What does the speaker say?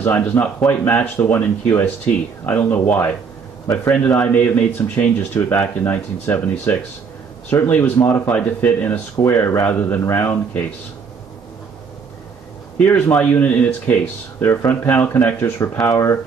Design does not quite match the one in QST. I don't know why. My friend and I may have made some changes to it back in 1976. Certainly it was modified to fit in a square rather than round case. Here is my unit in its case. There are front panel connectors for power,